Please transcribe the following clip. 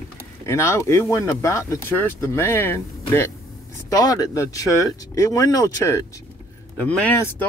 And it wasn't about the church. The man that started the church, it wasn't no church. The man started.